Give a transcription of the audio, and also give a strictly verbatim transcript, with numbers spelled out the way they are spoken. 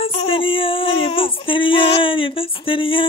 يا بستريان يا بستريان.